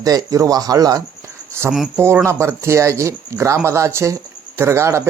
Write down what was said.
ಇರುವ ಹಳ್ಳ ಸಂಪೂರ್ಣ ಭರ್ತಿಯಾಗಿ ಗ್ರಾಮದಾಚೆ ತಿರುಗಾಡಬೇಕು.